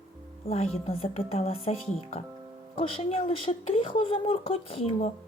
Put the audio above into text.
Лагідно запитала Софійка. Кошеня лише тихо замуркотіло.